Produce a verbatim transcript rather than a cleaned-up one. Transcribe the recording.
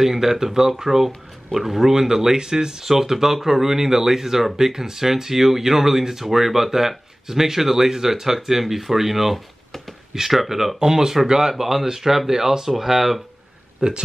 Saying that the Velcro would ruin the laces. So if the Velcro ruining the laces are a big concern to you, you don't really need to worry about that. Just make sure the laces are tucked in before, you know, you strap it up. Almost forgot, but on the strap they also have the